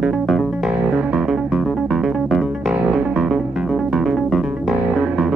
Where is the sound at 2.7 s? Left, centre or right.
Right.